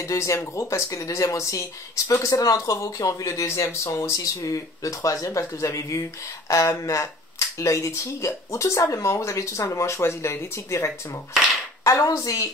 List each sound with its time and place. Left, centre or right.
0.0 s speech: left